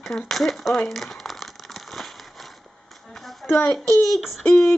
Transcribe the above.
Karty. Oj. Tu mamy X, Y,